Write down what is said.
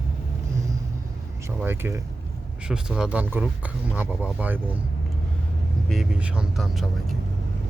সবাইকে সুস্থতা দান করুক, মা বাবা, ভাই বোন, বিবি, সন্তান সবাইকে।